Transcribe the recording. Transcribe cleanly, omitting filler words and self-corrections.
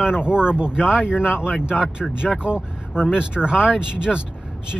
Kind of horrible guy. You're not like Dr. Jekyll or Mr. Hyde. She just